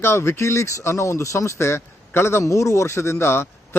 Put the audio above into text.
WikiLeaks ಅನ್ನೋ ಒಂದು ಸಂಸ್ಥೆ ಕಳೆದ 3 ವರ್ಷದಿಂದ.